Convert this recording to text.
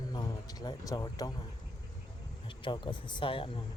No tsis laib tso roob no, tso kom xaib xaib no.